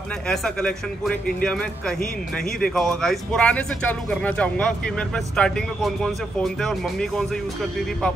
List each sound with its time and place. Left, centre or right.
0.3 s speech: centre